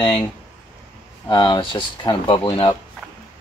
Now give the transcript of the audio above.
It's just kind of bubbling up.